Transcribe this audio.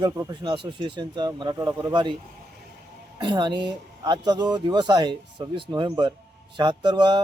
Professional असोसिएशनचा Marathwada प्रभारी. आणि आजचा जो दिवस आहे 26 नोव्हेंबर, 76वा.